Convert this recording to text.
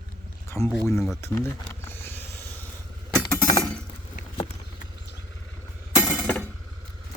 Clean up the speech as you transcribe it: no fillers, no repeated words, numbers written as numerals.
간 보고 있는 것 같은데.